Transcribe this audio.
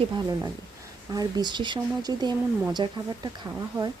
ভালো লাগে। আর বৃষ্টির সময় যদি এমন মজার খাবারটা খাওয়া হয়।